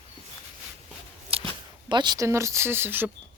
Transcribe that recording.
Бачите, нарциси вже.